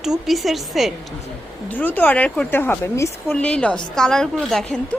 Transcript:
Two পিসের set, দ্রুত order করতে হবে, মিস করলেই লস। কালারগুলো দেখেন তো।